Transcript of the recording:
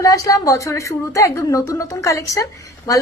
আসলাম বছরের শুরুতে একদম নতুন নতুন কালেকশন।